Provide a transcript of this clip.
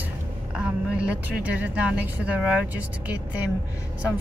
We literally did it now next to the road just to get them some.